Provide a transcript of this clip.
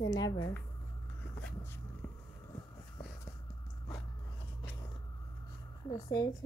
Ever. This is.